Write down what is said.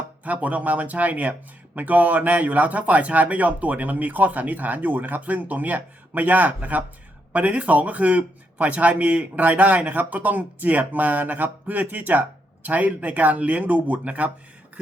ถ้าผลออกมามันใช่เนี่ยมันก็แน่อยู่แล้วถ้าฝ่ายชายไม่ยอมตรวจเนี่ยมันมีข้อสันนิษฐานอยู่นะครับ ซึ่งตรงเนี้ยไม่ยากนะครับ ประเด็นที่ 2 ก็คือฝ่ายชายมีรายได้นะครับ ก็ต้องเจียดมานะครับ เพื่อที่จะใช้ในการเลี้ยงดูบุตรนะครับ